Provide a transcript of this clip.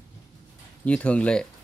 Như thường lệ.